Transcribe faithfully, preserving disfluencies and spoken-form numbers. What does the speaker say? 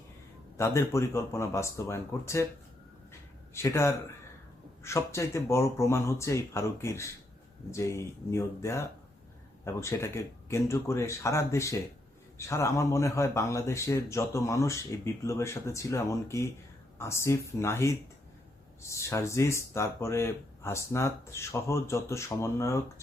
তাদের পরিকল্পনা বাস্তবায়ন করছে। সেটার সবচাইতে বড় প্রমাণ হচ্ছে এই ফারুকীর যেই নিয়োগ দেয়া এবং সেটাকে কেন্দ্র করে সারা দেশে, সারা আমার মনে হয় বাংলাদেশের যত মানুষ এই বিপ্লবের সাথে ছিল, এমনকি আসিফ, নাহিদ, সার্জিস, তারপরে হাসনাত সহ যত সমন্বয়ক।